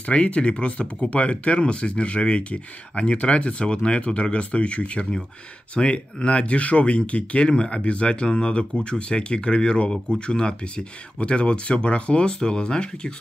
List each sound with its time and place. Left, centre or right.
0.0 s speech: left